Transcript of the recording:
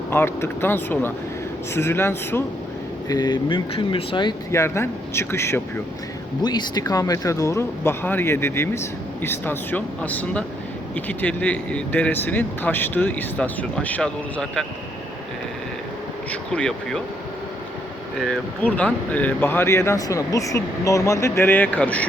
Arttıktan sonra süzülen su mümkün müsait yerden çıkış yapıyor. Bu istikamete doğru Bahariye dediğimiz istasyon aslında İkitelli Deresi'nin taştığı istasyon. Aşağı doğru zaten çukur yapıyor. Buradan Bahariye'den sonra bu su normalde dereye karışıyor.